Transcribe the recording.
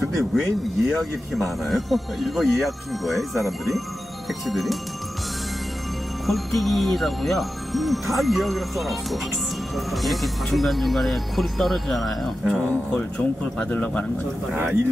근데 웬 예약이 이렇게 많아요? 일부 예약인 거예요, 이 사람들이? 택시들이? 콜뛰기라고요. 다 예약이라 써놨어. 이렇게 중간중간에 콜이 떨어지잖아요. 좋은 콜, 좋은 콜 받으려고 하는 거죠. 아,